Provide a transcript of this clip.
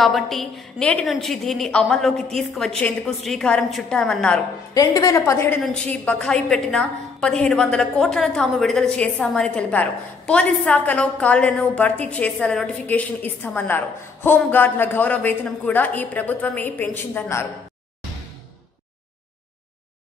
కాబట్టి నేటి నుంచి దీన్ని అమల్లోకి తీసుకువచ్చేందుకు శ్రీకారం చుట్టామన్నారు. 2017 నుంచి బకాయి పెట్టిన 1500 కోట్లను తాము విడుదల చేశామని తెలిపారు. పోలీస్ శాఖలో ఖాళీలను భర్తీ చేసేలా నోటిఫికేషన్ ఇస్తామన్నారు. హోంగార్డుల గౌరవ వేతనం కూడా ఈ ప్రభుత్వమే పెంచిందన్నారు.